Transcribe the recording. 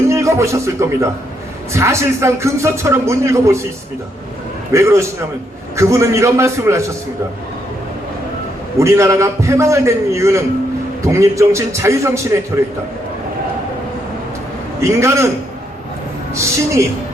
읽어보셨을 겁니다. 사실상 금서처럼 못 읽어볼 수 있습니다. 왜 그러시냐면 그분은 이런 말씀을 하셨습니다. 우리나라가 패망을 된 이유는 독립정신, 자유정신에 결여있다. 인간은 신이